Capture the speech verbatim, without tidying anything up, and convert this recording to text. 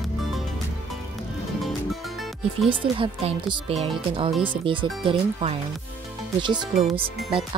If you still have time to spare, you can always visit Garin Farm, which is closed but